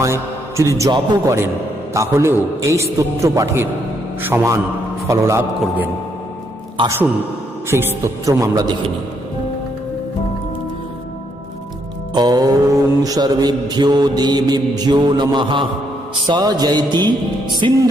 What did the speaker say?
যদি জপও করেন তাহলেও এই স্তোত্র পাঠের সমান ফললাভ করবেন। আসুন সেই স্তোত্রম আমরা দেখে নিই। ॐ সর্বেভ্যো দেবেভ্যো নমঃ। স জয়তি সিন্ধু।